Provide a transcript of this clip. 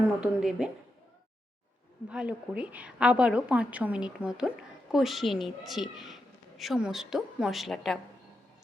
মতন দেবেন। ভালো করে আবারও 5-6 মিনিট মতন কষিয়ে নিচ্ছি সমস্ত মশলাটা।